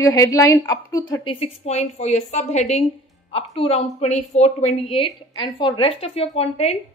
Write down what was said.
Your headline up to 36 point, for your subheading up to around 24, 28, and for rest of your content